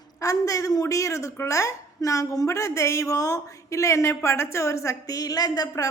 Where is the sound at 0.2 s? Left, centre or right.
Left.